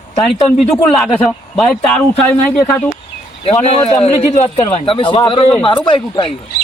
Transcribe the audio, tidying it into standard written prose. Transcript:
તારી તને બીજું કોણ લાગે છે? બાઈક તારું ઉઠાવ્યું નહીં દેખાતું? કોને હવે તમરીથી જ વાત કરવાની. હવે તમે સીધો મારું બાઈક ઉઠાવ્યું.